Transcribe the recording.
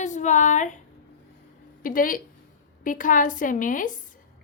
Var. Bir de bir kasemiz.